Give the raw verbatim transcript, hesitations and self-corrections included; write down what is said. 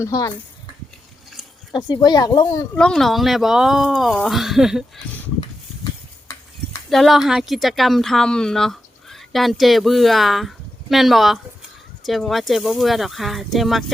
ฮ้อน แต่สิบ่อยากลงลงหนองแน่บ่ เดี๋ยวเราหากิจกรรมทำเนาะ ย่านเจเบื่อ แม่นบ่ เจบอกว่าเจบ่เบื่อดอกค่ะ เจมัก